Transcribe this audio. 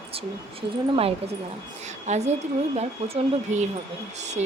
ছিল, সেই জন্য মায়ের কাছে গেলাম। আর যেহেতু রবিবার, প্রচণ্ড ভিড় হবে, সেই।